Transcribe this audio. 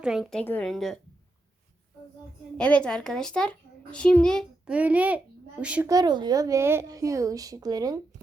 Renkte göründü. Evet arkadaşlar. Şimdi böyle ışıklar oluyor ve hue ışıkların.